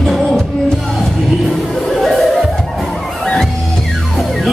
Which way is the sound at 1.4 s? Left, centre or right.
Centre.